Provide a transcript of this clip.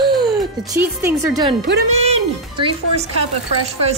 The cheese things are done. Put them in. 3/4 cup of fresh frozen.